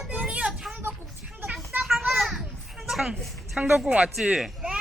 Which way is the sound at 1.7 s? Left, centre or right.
Right.